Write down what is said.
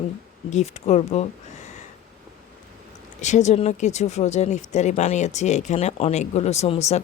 Gift করব, সেজন্য কিছু ফ্রোজেন ইফতারি বানিয়েছি। এখানে অনেকগুলো সমোসা।